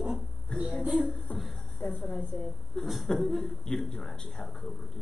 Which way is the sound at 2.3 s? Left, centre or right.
Left.